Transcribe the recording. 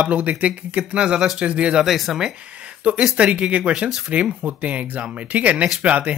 आप लोग देखते हैं कि कितना ज्यादा स्ट्रेस दिया जाता है इस समय, तो इस तरीके के क्वेश्चंस फ्रेम होते हैं एग्जाम में, ठीक है। नेक्स्ट पे आते हैं।